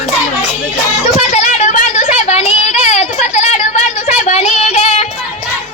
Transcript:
तुपाचा लाडू बांधू साहेबानी ग, तुपाचा लाडू बांधू साहेबानी ग.